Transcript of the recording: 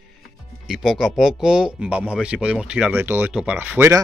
Y poco a poco vamos a ver si podemos tirar de todo esto para afuera.